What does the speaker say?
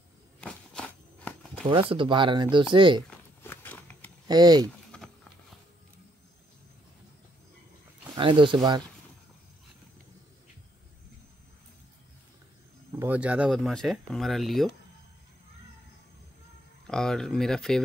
थोड़ा सा तो बाहर आने दो उसे। ए, आने दो उसे बाहर। बहुत ज़्यादा बदमाश है हमारा लियो। और मेरा फेवरेट।